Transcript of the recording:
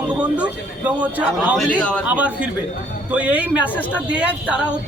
বঙ্গবন্ধু এবং হচ্ছে আওয়ামী লীগ আবার ফিরবে। তো এই মেসেজটা দিয়ে তারা।